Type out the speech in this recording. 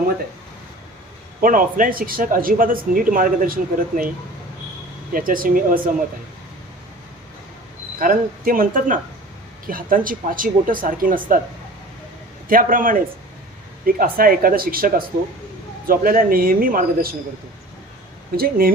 सहमत आहे, पण ऑफलाईन शिक्षक अजिबातच नीट मार्गदर्शन करत नाही याच्याशी मी असहमत आहे. कारण ते म्हणतात ना की हातांची पाची बोटं सारखी नसतात, त्याप्रमाणेच एक असा एखादा शिक्षक असतो जो आपल्याला नेहमी मार्गदर्शन करतो, म्हणजे नेहमी.